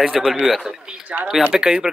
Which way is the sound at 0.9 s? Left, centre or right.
Right.